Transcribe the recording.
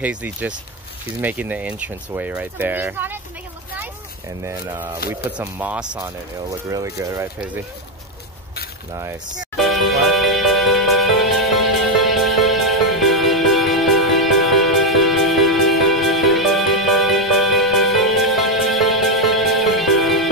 Paisley he's making the entranceway right there. On it to make it look nice. And then we put some moss on it. It'll look really good, right, Paisley? Nice. What?